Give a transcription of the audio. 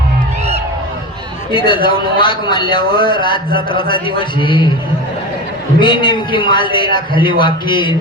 तिथं जाऊन वाघ मारल्यावर आज जत्राचा दिवस आहे, मी नेमकी माल द्यायला खाली वाकीन.